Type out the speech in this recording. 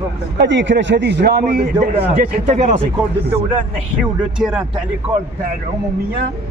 هذه crèche هذه jamais جات حتى في راسي. L'école الدولة نحيو le terrain تاع l'école تاع العمومية.